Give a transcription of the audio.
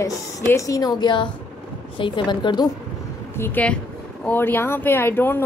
ये सीन हो गया, सही से बंद कर दूँ, ठीक है। और यहाँ पे I don't know.